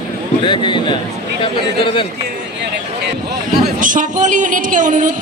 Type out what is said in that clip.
সকল ইউনিটকে অনুরোধ।